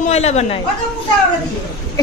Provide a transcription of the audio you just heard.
ময়লা বানায়।